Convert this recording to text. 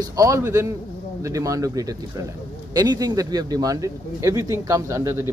It's all within the demand of Greater Tipraland. Anything that we have demanded, everything comes under the